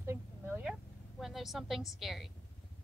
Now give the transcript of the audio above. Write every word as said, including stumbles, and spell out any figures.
Something familiar when there's something scary.